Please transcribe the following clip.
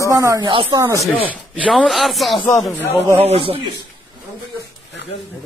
بناونہِ آستانس نِش۔ یہِ چھُ آمُت عرصہٕ آستانس نِش۔ بہٕ ہاوَے ژےٚ۔